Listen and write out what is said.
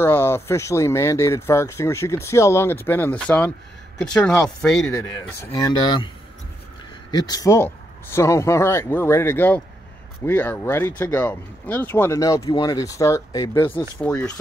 Officially mandated fire extinguisher. You can see how long it's been in the sun, considering how faded it is. And it's full. So, all right, we're ready to go. We are ready to go. I just wanted to know if you wanted to start a business for yourself.